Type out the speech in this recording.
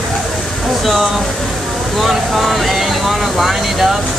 So you want to come and you want to line it up.